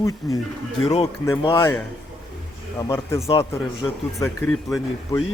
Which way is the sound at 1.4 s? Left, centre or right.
Centre.